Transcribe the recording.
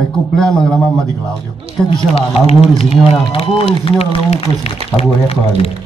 È il compleanno della mamma di Claudio. Che dice l'anno? Auguri signora. Auguri signora dovunque sia. Auguri, eccola lì.